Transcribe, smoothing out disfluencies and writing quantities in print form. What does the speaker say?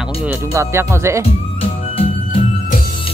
Cũng như là chúng ta test nó dễ.